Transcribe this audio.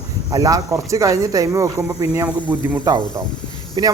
അല്ല കുറച്ച് കഴിഞ്ഞ് ടൈം വെക്കുമ്പോൾ പിന്നെ നമുക്ക് ബുദ്ധിമുട്ടാവും കേട്ടോ. പിന്നെ.